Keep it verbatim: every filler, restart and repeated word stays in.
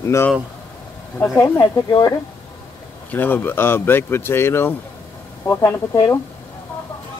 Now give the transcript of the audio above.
No. Can I Okay, may I take your order? Can I have a, a baked potato? What kind of potato?